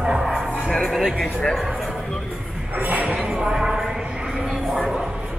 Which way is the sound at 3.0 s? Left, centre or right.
Centre.